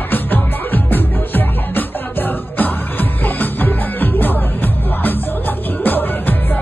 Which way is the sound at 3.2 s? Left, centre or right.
Left.